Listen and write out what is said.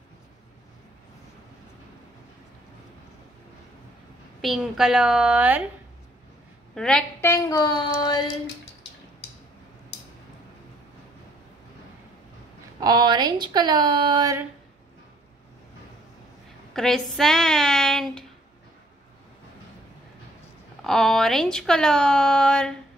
Pink color, rectangle. Orange color, crescent. Orange color.